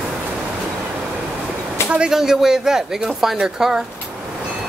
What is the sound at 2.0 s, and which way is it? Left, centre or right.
Speech, centre.